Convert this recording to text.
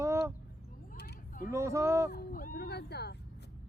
눌러서 들어간다.